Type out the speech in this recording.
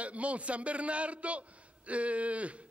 Mon San Bernardo.